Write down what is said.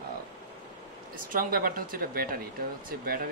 Strong ব্যাপারটা হচ্ছে এটা ব্যাটারি, এটা হচ্ছে ব্যাটারি।